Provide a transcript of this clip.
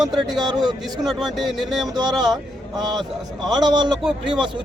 రేవంత్ రెడ్డి గారు తీసుకున్నటువంటి నిర్ణయం ద్వారా ఆడవాళ్లకు ఫ్రీ బస్సు.